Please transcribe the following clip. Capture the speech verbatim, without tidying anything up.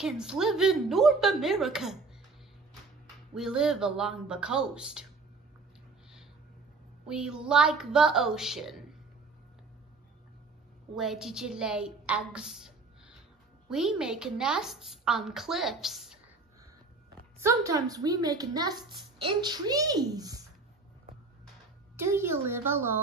Pelicans live in North America. We live along the coast. We like the ocean. Where did you lay eggs? We make nests on cliffs. Sometimes we make nests in trees. Do you live alone?